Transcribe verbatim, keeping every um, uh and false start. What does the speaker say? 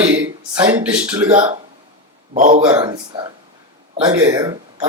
సైంటిస్టులుగా బావుగా రాణిస్తారు. అలాగే.